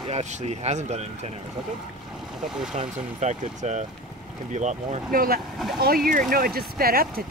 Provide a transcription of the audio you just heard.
It actually hasn't done it in 10 hours, has it? I thought there was times when, in fact, it can be a lot more. No, all year, no, it just sped up to